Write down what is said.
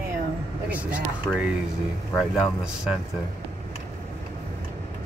This is crazy. Right down the center.